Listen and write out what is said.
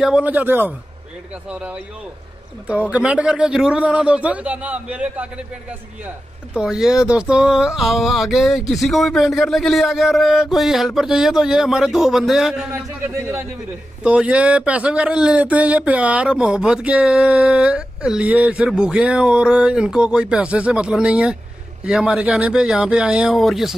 क्या बोलना चाहते हो आप? पेंट कैसा हो रहा है भाई? तो कमेंट करके जरूर बताना दोस्तों। बताना मेरे काके ने पेंट कैसे किया है। तो ये दोस्तों आगे किसी को भी पेंट करने के लिए अगर कोई हेल्पर चाहिए तो ये हमारे दो बंदे हैं। मेंशन कर देंगे रांझे मेरे। तो ये पैसे वगैरह ले लेते हैं, ये प्यार मोहब्बत के लिए सिर्फ भूखे हैं और इनको कोई पैसे से मतलब नहीं है। ये हमारे कहने पे यहाँ पे आए हैं और ये।